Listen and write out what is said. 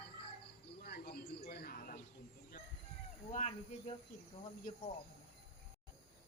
เมื่อวานนี้จะเยอะกินก็ว่ามีเยอะพอ